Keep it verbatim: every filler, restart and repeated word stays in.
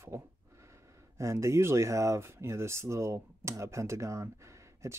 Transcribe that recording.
And they usually have, you know, this little uh, pentagon. It's